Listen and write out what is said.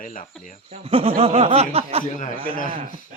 หลับแล้ว เสียงหายไปนาน